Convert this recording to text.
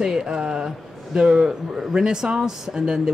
Say the Renaissance, and then there